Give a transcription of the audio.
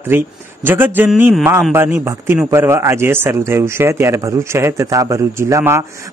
જગતજનની મા અંબાની ભક્તિનું પર્વ આજે શરૂ થયું છે, ત્યારે ભરૂચ શહેર તથા ભરૂચ જિલ્લામાં.